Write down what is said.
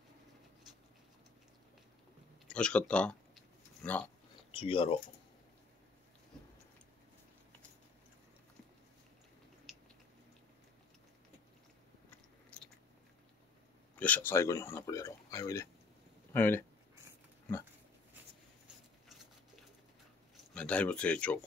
美味しかったな。次やろう。よっしゃ、最後にほなこれやろう。はい、おいで。はい、おいで。な。だいぶ成長。